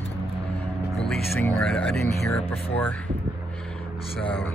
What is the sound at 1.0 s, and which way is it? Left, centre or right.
Speech, centre.